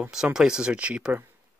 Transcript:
Some places are cheaper.